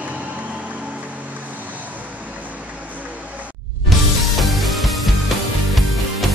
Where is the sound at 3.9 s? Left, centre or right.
Centre.